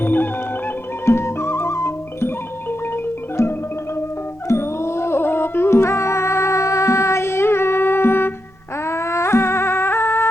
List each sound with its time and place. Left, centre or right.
0.0 s music: left
1.0 s music: left